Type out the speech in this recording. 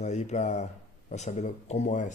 Aí para saber como é.